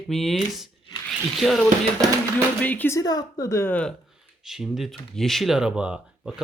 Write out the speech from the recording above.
Miyiz? İki araba birden gidiyor ve ikisi de atladı. Şimdi yeşil araba. Bakalım.